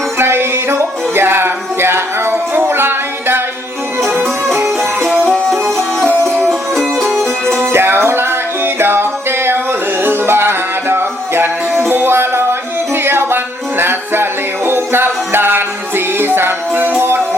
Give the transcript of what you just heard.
ได้ทุกอย่าง จะเอาลายใด จะเอาลายดอกแก้วหรือว่าดอกจันทน์ บัวลอยเขียววันนะสะเหลวกับด่านสีสันงด